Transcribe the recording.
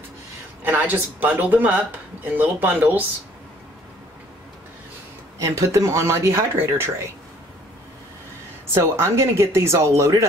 And I just bundle them up in little bundles and put them on my dehydrator tray. So I'm going to get these all loaded